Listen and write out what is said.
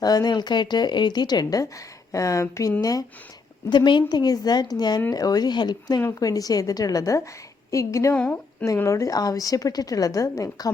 നിങ്ങൾക്കായിട്ട് എഴുതിയിട്ടുണ്ട്. പിന്നെ the main thing is that ഞാൻ ഒരു ഹെൽപ്പ് നിങ്ങൾക്ക് വേണ്ടി ചെയ്തിട്ടുള്ളത്, ഇഗ്നോ നിങ്ങളോട് ആവശ്യപ്പെട്ടിട്ടുള്ളത്.